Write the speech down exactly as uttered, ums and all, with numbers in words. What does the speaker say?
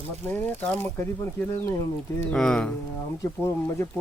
जमत नाही ना, काम कधी पण केलं नाही आम्ही ते. हा. आमचे पो म्हणजे.